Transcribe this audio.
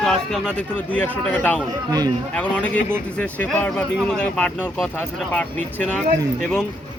আজকে আমরা দেখতে পাই 200-100 টাকা ডাউন। এখন অনেকেই বলতেছে শেফার বা বিভিন্ন জায়গায় পাট নেওয়ার কথা, সেটা পাট নিচ্ছে না এবং।